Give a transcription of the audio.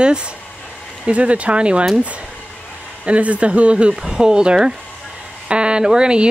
These are the tiny ones. And this is the hula hoop holder. And we're going to